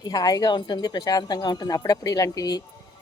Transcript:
హాయిగా ఉంటుంది, ప్రశాంతంగా ఉంటుంది. అప్పుడప్పుడు ఇలాంటివి.